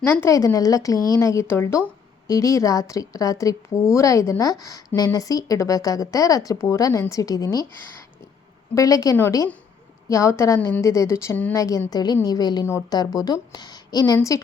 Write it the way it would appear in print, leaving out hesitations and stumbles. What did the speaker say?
ನಂತರ ಇದನ್ನೆಲ್ಲ ಕ್ಲೀನಾಗಿ ತೊಳೆದು ಇಡೀ ರಾತ್ರಿ ಪೂರ ಇದನ್ನು ನೆನೆಸಿ ಇಡಬೇಕಾಗುತ್ತೆ. ರಾತ್ರಿ ಪೂರ ನೆನೆಸಿಟ್ಟಿದ್ದೀನಿ. ಬೆಳಗ್ಗೆ ನೋಡಿ ಯಾವ ಥರ ನೆಂದಿದೆ ಇದು ಚೆನ್ನಾಗಿ ಅಂತೇಳಿ ನೀವೇ ಇಲ್ಲಿ ನೋಡ್ತಾ ಇರ್ಬೋದು. ಈ ನೆನೆಸಿಟ್ಟು.